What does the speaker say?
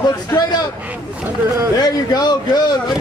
Look straight up. There you go. Good.